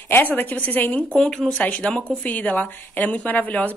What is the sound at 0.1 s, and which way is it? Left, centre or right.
Speech, left.